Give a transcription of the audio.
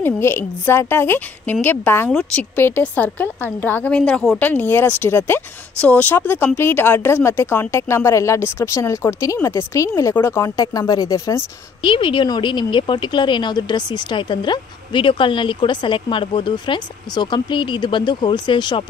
ನಿಮಗೆ ಎಕ್ಸಾಕ್ಟಾಗಿ ನಿಮಗೆ Bangalore Chickpet circle and Raghavendra hotel nearest ಇರುತ್ತೆ. ಸೊ ಶಾಪ್ದು ಕಂಪ್ಲೀಟ್ ಅಡ್ರೆಸ್ ಮತ್ತು ಕಾಂಟ್ಯಾಕ್ಟ್ ನಂಬರ್ ಎಲ್ಲ ಡಿಸ್ಕ್ರಿಪ್ಷನಲ್ಲಿ ಕೊಡ್ತೀನಿ ಮತ್ತು ಸ್ಕ್ರೀನ್ ಮೇಲೆ ಕೂಡ ಕಾಂಟ್ಯಾಕ್ಟ್ ನಂಬರ್ ಇದೆ ಫ್ರೆಂಡ್ಸ್. ಈ ವಿಡಿಯೋ ನೋಡಿ ನಿಮಗೆ ಪರ್ಟಿಕ್ಯುಲರ್ ಏನಾದರೂ ಡ್ರೆಸ್ ಇಷ್ಟ ಆಯ್ತಂದ್ರೆ ವಿಡಿಯೋ ಕಾಲ್ನಲ್ಲಿ ಕೂಡ ಸೆಲೆಕ್ಟ್ ಮಾಡ್ಬೋದು friends. So complete ಇದು ಬಂದು ಹೋಲ್ಸೇಲ್ ಶಾಪ್.